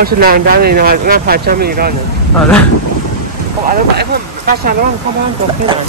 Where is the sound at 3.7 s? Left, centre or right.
Right.